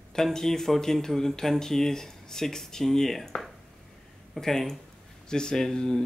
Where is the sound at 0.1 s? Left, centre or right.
Centre.